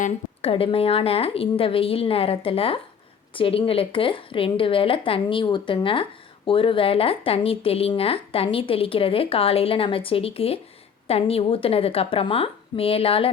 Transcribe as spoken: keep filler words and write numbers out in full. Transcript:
கடுமையான இந்த வெயில் நேரத்தில் செடிங்களுக்கு ரெண்டு வேளை தண்ணி ஊற்றுங்க, ஒரு வேளை தண்ணி தெளிங்க. தண்ணி தெளிக்கிறது காலையில் நம்ம செடிக்கு தண்ணி ஊற்றுனதுக்கப்புறமா மேலால்.